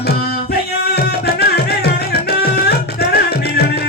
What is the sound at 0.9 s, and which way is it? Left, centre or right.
Music, left.